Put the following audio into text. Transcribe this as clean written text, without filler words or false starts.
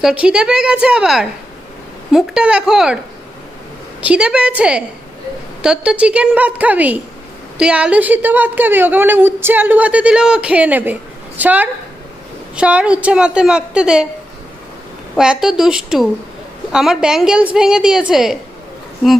তোর খিদে পেয়ে গেছে আবার? মুখটা দেখো ওর। খিদে পেয়েছে? তোর তো চিকেন ভাত খাবি, তুই আলু সিদ্ধ ভাত খাবি। ওকে মানে উচ্ছে আলু ভাতে দিলেও ও খেয়ে নেবে। সর সর, উচ্ছে মাখতে মাখতে দে। ও এত দুষ্টু, আমার ব্যাঙ্গেলস ভেঙে দিয়েছে।